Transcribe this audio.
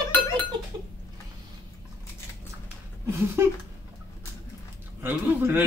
I will finish.